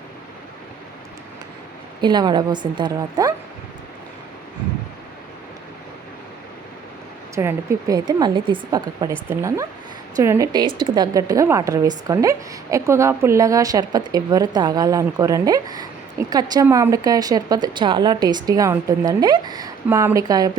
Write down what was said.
ఇలా వడబోసిన తర్వాత చూడండి, పిప్పి అయితే మళ్ళీ తీసి పక్కకు పడేస్తున్నాను. చూడండి, టేస్ట్కి తగ్గట్టుగా వాటర్ వేసుకోండి. ఎక్కువగా పుల్లగా షర్బత్ ఎవ్వరు తాగాలనుకోరండి. ఈ కచ్చా మామిడికాయ షర్బత్ చాలా టేస్టీగా ఉంటుందండి. మామిడికాయ.